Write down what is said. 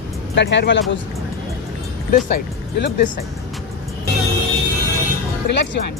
That hair wala pose. This side. You look this side. Relax your hand.